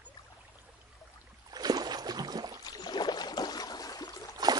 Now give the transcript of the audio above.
(no speech)